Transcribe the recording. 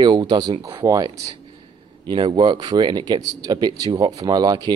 Doesn't quite, you know, work for it, and it gets a bit too hot for my liking.